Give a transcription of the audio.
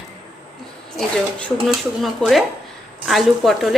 এই যে শুকনো শুকনো করে আলু পটলের।